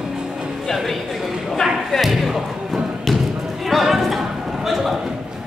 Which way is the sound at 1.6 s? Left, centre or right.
Centre.